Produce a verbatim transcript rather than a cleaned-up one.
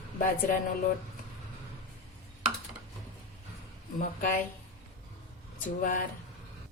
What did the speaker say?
બાજરાનો લોટ, મકાઈ, જુવાર.